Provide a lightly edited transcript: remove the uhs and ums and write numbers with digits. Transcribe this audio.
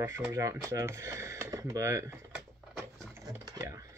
Shores out and stuff. But yeah.